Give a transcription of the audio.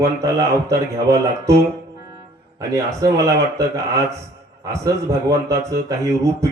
भगवंताला अवतार घ्यावा लागतो. आणि असं मला वाटतं का आज असंच भगवंताचं काही रूप.